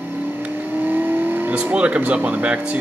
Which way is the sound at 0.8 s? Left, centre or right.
Right.